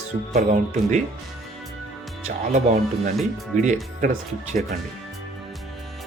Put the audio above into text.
సూపర్గా ఉంటుంది, చాలా బాగుంటుందండి. వీడియో ఎక్కడ స్కిప్ చేయకండి.